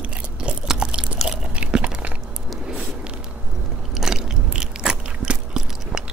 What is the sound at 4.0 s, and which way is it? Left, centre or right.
Biting, centre.